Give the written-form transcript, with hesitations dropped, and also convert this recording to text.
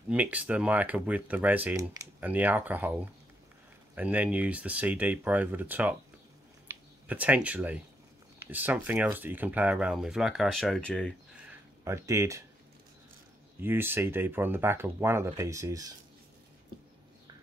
Mix the mica with the resin and the alcohol and then use the Seadeeper over the top. Potentially. It's something else that you can play around with. Like I showed you, I did use Seadeeper on the back of one of the pieces.